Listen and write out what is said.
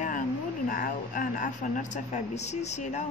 عمود، عفوا نرتفع بسلسلة.